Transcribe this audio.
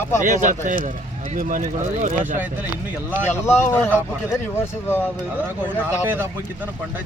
ರೇಜ್ ಆಗ್ತಾ ಇದ್ದಾರೆ ಅಭಿಮಾನಿಗಳು, ರೇಜ್ ಆಗ್ತಾ ಇನ್ನು ಎಲ್ಲ ಎಲ್ಲ ಹಬ್ಬಕ್ಕಿದ್ರೆ ಈ ವರ್ಷದ ಅದ್ರಾಗ ನಾಲ್ಕೈದು ಹಬ್ಬಕ್ಕಿಂತ ಕೊಂಡ.